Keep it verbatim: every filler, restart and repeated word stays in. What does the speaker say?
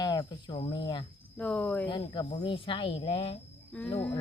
ไปสู่เมีย โดย เงินก็บ่มีใช้แล้ว อืม ลูก